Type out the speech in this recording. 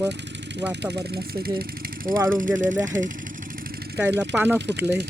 वातावरण असं हे वाळून गेलेले आहे, कायला पानं फुटले.